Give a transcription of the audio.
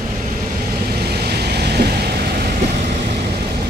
(no speech)